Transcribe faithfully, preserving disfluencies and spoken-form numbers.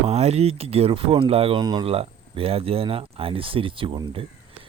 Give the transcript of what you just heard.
ഭാര്യയ്ക്ക് ഗർഭമുണ്ടാകുമെന്നുള്ള വ്യാജേന അനുസരിച്ചുകൊണ്ട്.